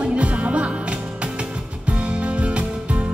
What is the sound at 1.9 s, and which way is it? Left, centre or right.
Music, right.